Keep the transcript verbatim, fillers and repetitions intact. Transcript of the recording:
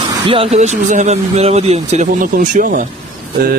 Bir arkadaşımıza hemen bir merhaba diyelim. Telefonla konuşuyor ama. E,